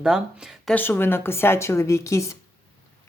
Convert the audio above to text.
Да? Те, що ви накосячили в якійсь.